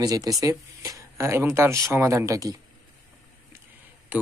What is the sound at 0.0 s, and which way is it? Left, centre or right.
Speech, right.